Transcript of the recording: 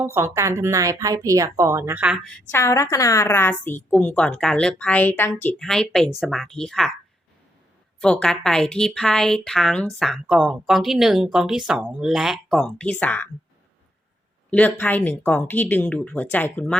ของการทำนายไพ่พยากรณ์นะคะ ชาวลัคนาราศีกุมภ์ก่อนการเลือกไพ่ตั้งจิตให้เป็นสมาธิค่ะ โฟกัสไปที่ไพ่ทั้ง 3 กอง กองที่ 1 กองที่ 2 และกองที่ 3 เลือกไพ่หนึ่งกองที่ดึงดูดหัวใจคุณมาก